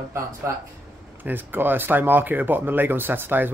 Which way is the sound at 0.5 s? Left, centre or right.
Right.